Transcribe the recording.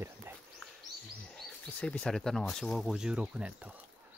てるんで、整備されたのは昭和56年と。